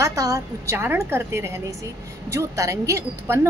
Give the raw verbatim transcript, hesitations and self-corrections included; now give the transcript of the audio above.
लगातार उच्चारण करते रहने से जो तरंगे उत्पन्न।